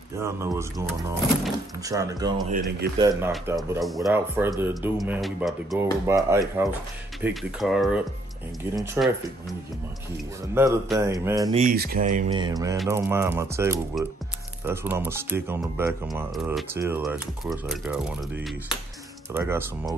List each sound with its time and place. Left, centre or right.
0.2 s speech: centre
10.5 s speech: centre
11.6 s speech: right
12.4 s speech: centre